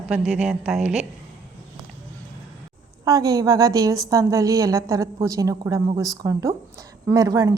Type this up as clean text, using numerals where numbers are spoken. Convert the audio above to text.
ಬಂದಿದೆ ಅಂತ ಹೇಳಿ. ಹಾಗೆ ಇವಾಗ ದೇವಸ್ಥಾನದಲ್ಲಿ ಎಲ್ಲ ಥರದ ಪೂಜೆನೂ ಕೂಡ ಮುಗಿಸ್ಕೊಂಡು ಮೆರವಣಿಗೆ.